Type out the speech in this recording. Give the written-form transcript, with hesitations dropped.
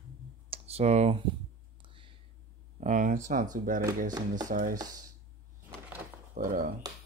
So it's not too bad, I guess, in the size, but.